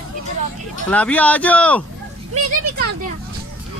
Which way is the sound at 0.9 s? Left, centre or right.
Centre.